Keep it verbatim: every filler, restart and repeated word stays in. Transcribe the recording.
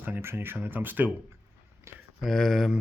Zostanie przeniesiony tam z tyłu.